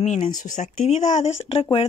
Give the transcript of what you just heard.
Terminen sus actividades, recuerden.